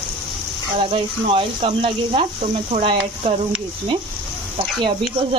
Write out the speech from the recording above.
और अगर इसमें ऑयल कम लगेगा तो मैं थोड़ा ऐड करूँगी इसमें, ताकि अभी तो।